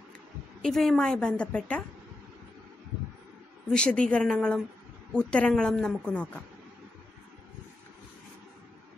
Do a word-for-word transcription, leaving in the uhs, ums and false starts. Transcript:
ഇവയുമായി ബന്ധപ്പെട്ട വിശദീകരണങ്ങളും ഉത്തരങ്ങളും നമുക്ക് നോക്കാം.